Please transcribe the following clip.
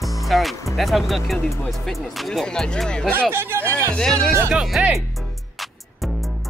I'm telling you, that's how we gonna kill these boys. Fitness. Let's go. Let's go. Let's go. Hey!